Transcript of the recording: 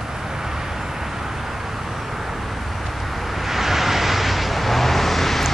(no speech)